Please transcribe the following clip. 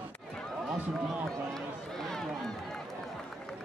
Awesome job, guys. Great run.